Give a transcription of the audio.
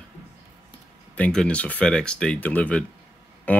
Thank goodness for FedEx. They delivered on.